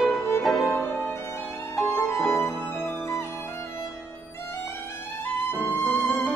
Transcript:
(no speech)